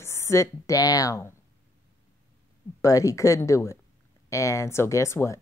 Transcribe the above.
Sit down. But he couldn't do it. And so guess what?